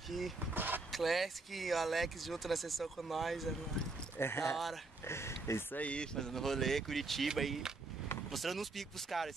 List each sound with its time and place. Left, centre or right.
0.1 s speech: centre
0.6 s vehicle: right
0.9 s speech: centre
4.2 s speech: left
5.8 s speech: left
6.1 s speech: centre